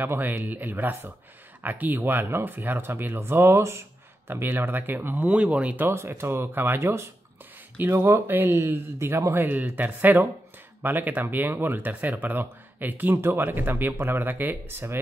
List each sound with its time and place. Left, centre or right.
0.0 s speech: right
5.9 s speech: right